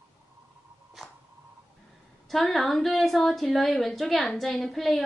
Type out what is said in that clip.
전 라운드에서 딜러의 왼쪽에 앉아있는 플레이어.